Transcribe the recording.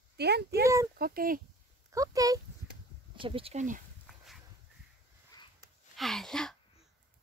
Tian, Tian. Koke. Koke. Chapich kanya. Hello.